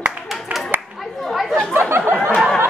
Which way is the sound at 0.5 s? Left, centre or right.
Right.